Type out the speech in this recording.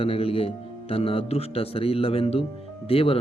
ಗಳಿಗೆ ತನ್ನ ಅದೃಷ್ಟ ಸರಿಯಿಲ್ಲವೆಂದು ದೇವರ.